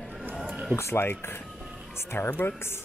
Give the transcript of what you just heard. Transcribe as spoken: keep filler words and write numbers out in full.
Looks like Starbucks.